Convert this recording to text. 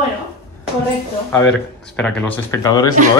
Bueno, correcto. A ver, espera que los espectadores lo